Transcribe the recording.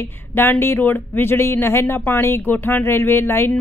Dandi road, વીજળી, નહેરના પાણી, Gothan railway line.